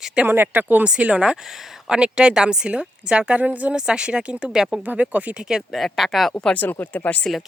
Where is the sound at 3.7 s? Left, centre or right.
Right.